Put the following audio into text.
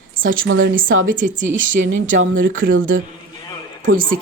Saçmaların isabet ettiği iş yerinin camları kırıldı. Polis